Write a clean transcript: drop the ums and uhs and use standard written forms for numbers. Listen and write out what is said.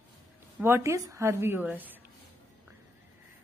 What is herbivorous?